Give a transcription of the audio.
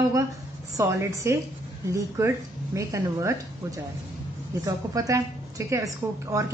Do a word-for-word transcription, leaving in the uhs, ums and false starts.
होगा? सॉलिड से लिक्विड में कन्वर्ट हो जाएगा, ये तो आपको पता है, ठीक है। इसको और।